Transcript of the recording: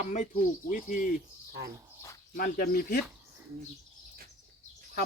ำไม่ถูกวิธี คัน มันจะมีพิษ